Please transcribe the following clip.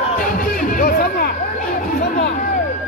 To sama, sama.